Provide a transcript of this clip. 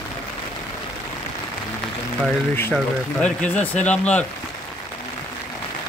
Hayırlı işler beyefendi. Herkese selamlar.